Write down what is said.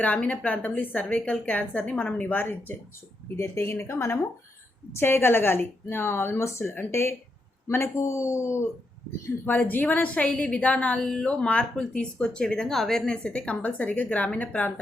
గ్రామీణ ప్రాంతంలో ఈ సర్వైకల్ క్యాన్సర్ని మనం నివారించవచ్చు. ఇదైతే కనుక మనము చేయగలగాలి. ఆల్మోస్ట్ అంటే మనకు వాళ్ళ జీవన శైలి విధానాల్లో మార్పులు తీసుకొచ్చే విధంగా అవేర్నెస్ అయితే కంపల్సరీగా గ్రామీణ ప్రాంతాల్లో.